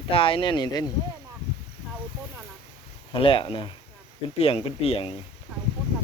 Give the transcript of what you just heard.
ตายแน่นี่เด้นี่ เด้นะ เขาต้นนั่นน่ะ หั้นแหละนะ เป็นเปียงเป็นเปียง เขาคนละ